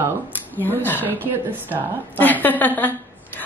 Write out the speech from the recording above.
Yeah. It was shaky at the start, but.